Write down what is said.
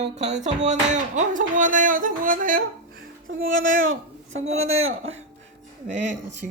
성공하나요? 성공하나요? 성공하나요? 성공하나요? 성공하나요? 네, 지금.